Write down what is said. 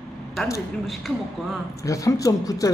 딴 데 이런 거 시켜 먹고. 3.9짜리.